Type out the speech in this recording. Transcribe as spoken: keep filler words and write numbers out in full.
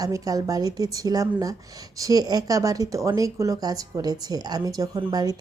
আমি কাল বাড়িতে ছিলাম না, সে একা বাড়িতে অনেকগুলো কাজ করেছে। আমি যখন বাড়িতে